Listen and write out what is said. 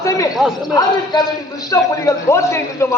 பாசமே. ஆறு கரடி துஷ்ட புலிகள் போர் செய்திருந்த.